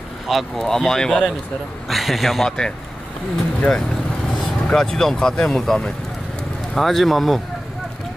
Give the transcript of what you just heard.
आपको हम आए वापस, हम आते हैं। क्या है? कराची तो हम खाते हैं, मुल्तान में। हाँ जी मामू।